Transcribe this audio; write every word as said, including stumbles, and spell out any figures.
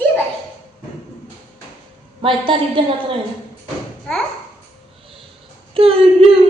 माहित तारीख ध्यानात नाही ना? हा? तारीख.